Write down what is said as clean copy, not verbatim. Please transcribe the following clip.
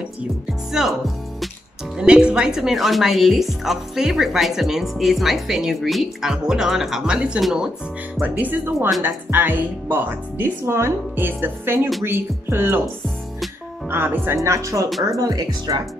You. So the next vitamin on my list of favorite vitamins is my fenugreek. And hold on, I have my little notes, but this is the one that I bought. This one is the Fenugreek Plus. It's a natural herbal extract.